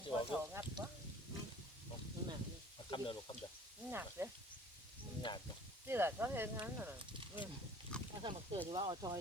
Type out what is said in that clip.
พ่อเถางับวะ มันหนัก คำเดียวลูกคำเดียว มันหนักเลย มันยากบ่ เสือก็เห็นนั้นน่ะ เอาสมัครเสืออยู่ว่าเอาจอย